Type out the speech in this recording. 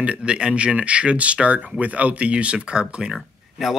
The engine should start without the use of carb cleaner. Now,